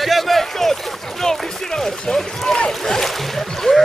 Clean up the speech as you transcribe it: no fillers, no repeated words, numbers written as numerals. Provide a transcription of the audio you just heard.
Jedziemy, chodź! Zrobisz raz, no.